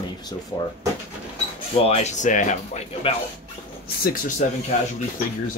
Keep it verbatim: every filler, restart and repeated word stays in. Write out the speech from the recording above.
So far. Well, I should say I have like about six or seven casualty figures.